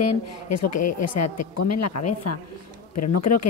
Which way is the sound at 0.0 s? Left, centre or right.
Left.